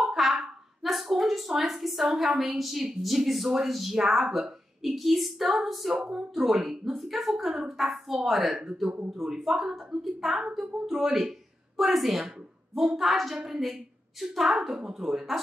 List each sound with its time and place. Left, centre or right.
0.0 s a sound: centre
1.6 s a woman's voice: centre
9.6 s a woman's voice: centre
10.0 s a woman's voice: centre